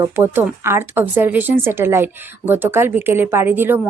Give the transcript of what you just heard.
প্রথম earth observation satellite গতকাল বিকেলে পাড়ি দিল।